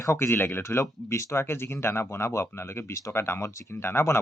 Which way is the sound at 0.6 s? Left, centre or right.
Left.